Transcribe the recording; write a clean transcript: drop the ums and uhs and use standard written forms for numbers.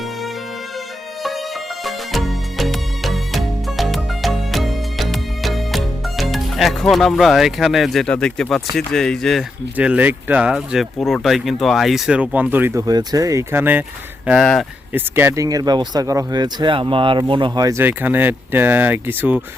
এখন আমরা এখানে যেটা দেখতে পাচ্ছি যে এই যে লেকটা যে পুরোটাই কিন্তু আইসে রূপান্তরিত হয়েছে। এইখানে স্কেটিং এর ব্যবস্থা করা হয়েছে। আমার মনে হয় যে এখানে কিছু